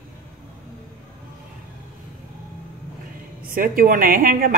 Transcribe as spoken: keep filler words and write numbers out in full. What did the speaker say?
Sữa chua này ha các bạn.